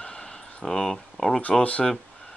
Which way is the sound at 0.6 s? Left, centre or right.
Centre.